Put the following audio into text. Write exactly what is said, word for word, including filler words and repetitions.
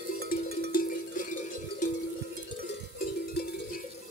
(no speech)